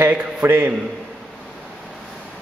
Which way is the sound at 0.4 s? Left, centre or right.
Right.